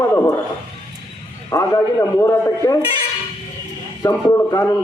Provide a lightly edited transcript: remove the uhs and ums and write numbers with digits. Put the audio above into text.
ಹೋರಾಟ. ಹಾಗಾಗಿ ನಮ್ಮ ಹೋರಾಟಕ್ಕೆ ಸಂಪೂರ್ಣ ಕಾನೂನು.